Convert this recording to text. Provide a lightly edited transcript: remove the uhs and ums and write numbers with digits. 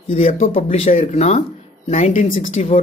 இது எப்போ பப்ளிஷ் ஆயிருக்குன்னா 1964.